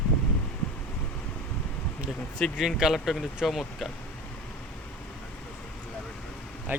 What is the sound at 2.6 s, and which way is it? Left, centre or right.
Speech, centre.